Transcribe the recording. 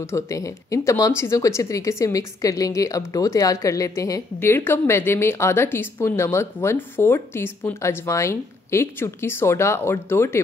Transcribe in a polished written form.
होते हैं। इन तमाम चीज़ों को अच्छे तरीके से मिक्स कर लेंगे। अब डो तैयार कर लेते हैं। 1.5 कप मैदे में आधा टीस्पून नमक, 1/4 टीस्पून अजवाइन, 1 चुटकी सोडा और 2